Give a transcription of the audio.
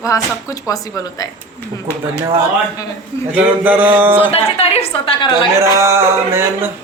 वहाँ सब कुछ पॉसिबल होता है. खूप खूप धन्यवाद. त्याच्यानंतर स्वतःची तारीफ स्वतः करावं लागेल. कॅमेरामॅन.